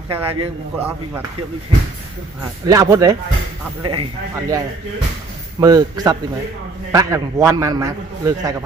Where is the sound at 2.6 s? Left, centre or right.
Centre.